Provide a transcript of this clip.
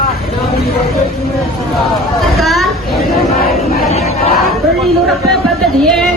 Peri lu rape pa pe die.